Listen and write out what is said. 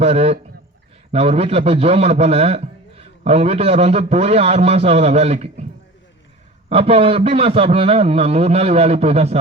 பாரு, நான் ஒரு வீட்டில் போய் ஜோம் பண்ண போனேன். அவங்க வீட்டுக்காரர் வந்து போய் 6 மாதம் ஆகுதான் வேலைக்கு. அப்போ அவன் எப்படிம்மா சாப்பிடணும்னா, நான் 100 நாள் வேலைக்கு போய் தான்.